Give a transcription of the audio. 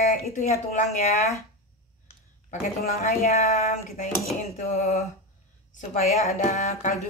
Itu ya tulang ya. Pakai tulang ayam kita iniin tuh supaya ada kaldu.